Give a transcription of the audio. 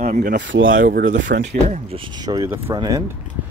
I'm going to fly over to the front here and just show you the front end.